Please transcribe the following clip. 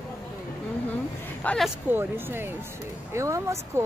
Uhum. Olha as cores, gente. Eu amo as cores.